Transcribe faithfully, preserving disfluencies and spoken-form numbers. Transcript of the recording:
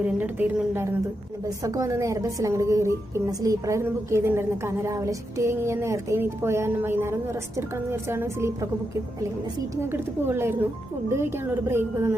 എന്റെ അടുത്തായിരുന്നു ഉണ്ടായിരുന്നത്. ബസ്സൊക്കെ വന്ന് നേരെ ബസ്സിൽ അങ്ങോട്ട് കയറി. പിന്നെ സ്ലീപ്പറായിരുന്നു ബുക്ക് ചെയ്തിട്ടുണ്ടായിരുന്നത്. കാരണം രാവിലെ ഷിഫ്റ്റ് കഴിഞ്ഞ് ഞാൻ നേരത്തെ എണീറ്റ് പോയാൽ കാരണം വൈകുന്നേരം ഒന്ന് റെസ്റ്റ് എടുക്കാമെന്ന് വിചാരിച്ചാണ് സ്ലീപ്പറൊക്കെ ബുക്ക് ചെയ്തത്. അല്ലെങ്കിൽ പിന്നെ സീറ്റിംഗ് ഒക്കെ എടുത്ത് പോകുള്ളായിരുന്നു. ഫുഡ് കഴിക്കാനുള്ള ഒരു ബ്രേക്ക്.